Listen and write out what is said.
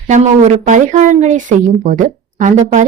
நம்ம ஒரு பரிகாரங்களை செய்யும் போது அந்த